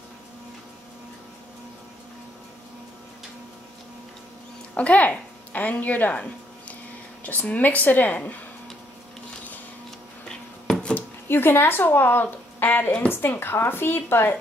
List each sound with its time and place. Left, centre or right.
4.7 s a woman's voice: left
10.2 s a sound: centre
11.0 s speech: left